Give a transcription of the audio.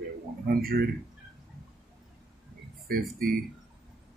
100, 50.